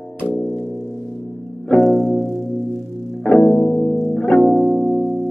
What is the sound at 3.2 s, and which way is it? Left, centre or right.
Music, centre.